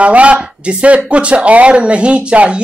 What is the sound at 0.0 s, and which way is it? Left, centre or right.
Speech, right.